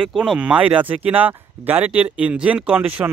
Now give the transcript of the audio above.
কোনো মাইর আছে কিনা, গাড়িটির ইঞ্জিন কন্ডিশন।